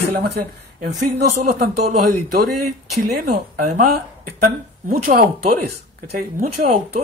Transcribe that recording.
Se la muestren. En FIC no solo están todos los editores chilenos, además están muchos autores, ¿cachai? Muchos autores.